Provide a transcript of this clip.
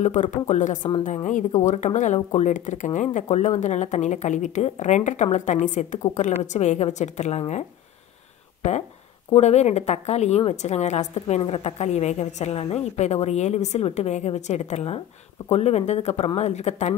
கொள்ளு பருப்பும் கொள்ளு ரசமும் தாங்க. இதுக்கு ஒரு டம்ளர் அளவு கொள்ளு எடுத்துருக்கேங்க. இந்த கொள்ளை வந்து நல்லா தண்ணியில் கழுவிட்டு 2.5 டம்ளர் தண்ணி சேர்த்து குக்கரில் வச்சு வேக வச்சு எடுத்துடலாங்க. இப்போ கூடவே 2 தக்காளியும் வச்சிருங்க. ரசத்துக்கு வேணுங்கிற தக்காளியை வேக வச்சிடலான்னு. இப்போ இதை ஒரு 7 விசில் விட்டு வேக வச்சு எடுத்துடலாம். இப்போ கொள்ளு வெந்ததுக்கப்புறமா அதில் இருக்க தண்ணி